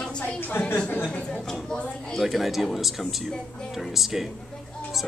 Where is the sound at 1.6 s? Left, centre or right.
Centre.